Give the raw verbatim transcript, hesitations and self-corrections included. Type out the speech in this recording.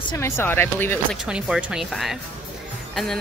Last time I saw it, I believe it was like twenty-four, twenty-five. And then